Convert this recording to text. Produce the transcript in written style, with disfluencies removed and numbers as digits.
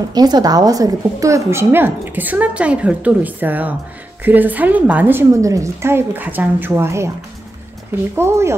에서 나와서 이렇게 복도에 보시면 이렇게 수납장이 별도로 있어요. 그래서 살림 많으신 분들은 이 타입을 가장 좋아해요. 그리고